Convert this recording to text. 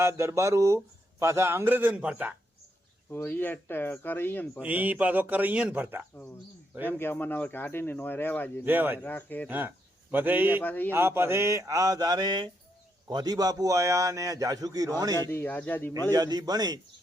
દરબારુ પાછા અંગ્રેજોને ભરતા. ઈ કરે ઈયન ભરતા. ઈ પાછો કરે ઈયન ભરતા. એમ કે અમને હવે કાઢીને નોય રહેવા દે. રહેવા દે. રાખે એટલે. હા, પછી આ પછી આ ધારે ગોધી બાપુ આયા ને જાસુકી રોણી આઝાદી મળી. આઝાદી બની.